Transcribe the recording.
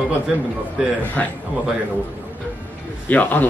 が全部になって、はい。まあ大変なことになって。いや、